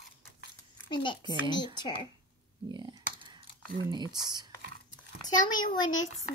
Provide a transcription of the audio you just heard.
When it's neater. Yeah. When it's... Tell me when it's